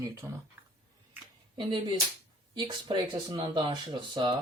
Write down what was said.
Newtona. İndi biz X proyeksiyasından danışırıqsa,